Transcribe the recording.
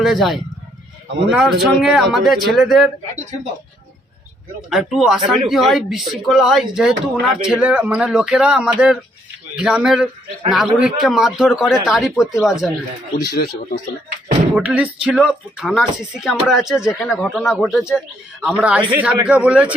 চলে যায়। ওনার সঙ্গে আমাদের ছেলেদের একটু অশান্তি হয়, বিশৃঙ্খলা হয়, যেহেতু ওনার ছেলে মানে লোকেরা আমাদের গ্রামের নাগরিককে মারধর করে, তারই প্রতিবাদ জানায়। পুলিশ রয়েছে ঘটনাস্থলে? পুলিশ ছিল, থানার সিসি ক্যামেরা আছে, যেখানে ঘটনা ঘটেছে। আমরা আইসি সাহেবকে বলেছি।